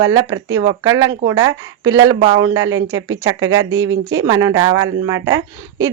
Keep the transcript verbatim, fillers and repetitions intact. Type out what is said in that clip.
వల్ల ప్రతి ఒక్కళ్ళం కూడా పిల్లలు బాగుండాలి అని చెప్పి చక్కగా దీవించి మనం రావాలన్నమాట. ఇది.